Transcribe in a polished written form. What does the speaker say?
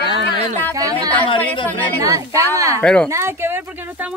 Pero nada que ver porque no estamos.